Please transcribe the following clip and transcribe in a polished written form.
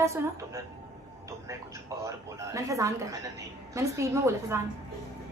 सुना? तुमने कुछ और बोला। मैंने फैजान का। मैंने नहीं। मैंने स्पीड में बोला फैजान।